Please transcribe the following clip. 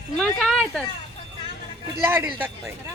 मग काय तर. कुठल्या आडीला टाकताय?